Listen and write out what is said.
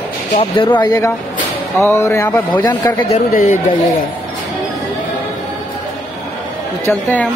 तो आप ज़रूर आइएगा और यहाँ पर भोजन करके ज़रूर जाइएगा। तो चलते हैं हम।